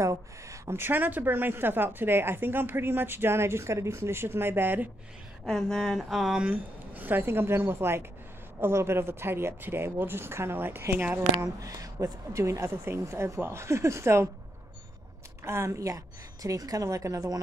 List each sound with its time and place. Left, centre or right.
0.0 s speech: right
0.7 s a woman's voice: right
5.5 s a sound: centre
6.3 s a woman's voice: centre
11.4 s a woman's voice: right
15.4 s a woman's voice: right